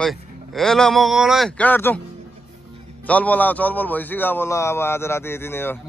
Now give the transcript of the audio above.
ए ल म गएँ केटाहरू जाउँ। चलबल अब चलबल भइसक्यो अब। ल अब आज राति यति नै हो।